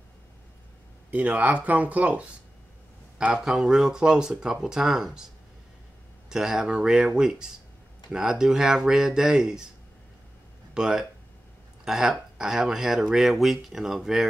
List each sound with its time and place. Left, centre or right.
1.1 s speech: right
3.3 s speech: centre
6.2 s speech: centre
10.7 s speech: centre